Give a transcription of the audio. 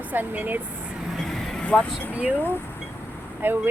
Minutes watch view. I